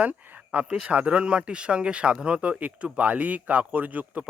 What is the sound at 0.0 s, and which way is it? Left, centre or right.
Speech, centre.